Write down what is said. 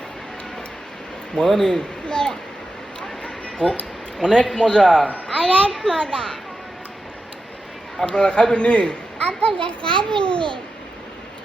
মজা নেই? মজা। অনেক মজা। অনেক মজা। আপনারা খাইবেন নি? আপনারা খাবেন নি?